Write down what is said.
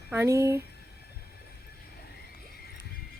आणि.